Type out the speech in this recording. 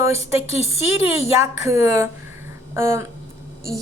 Ось такі сірі, як.